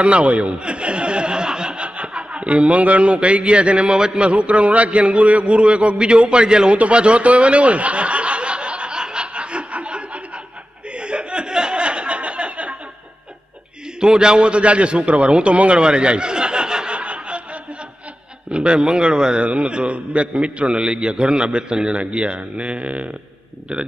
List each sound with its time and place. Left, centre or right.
0.0 s speech: right
6.8 s snicker: right
11.0 s a sound: right
13.9 s a man's voice: centre
16.9 s snicker: right
18.5 s a man's voice: right